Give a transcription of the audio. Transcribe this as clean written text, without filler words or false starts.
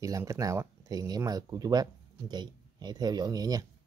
Thì làm cách nào á thì Nghĩa mời cô chú bác anh chị hãy theo dõi Nghĩa nha.